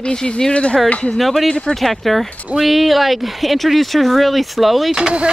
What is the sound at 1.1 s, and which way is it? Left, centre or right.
Speech, centre.